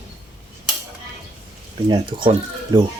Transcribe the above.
เป็นไงทุกคนดู